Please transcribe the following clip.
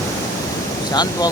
ಶಾಂತವಾಗಿ.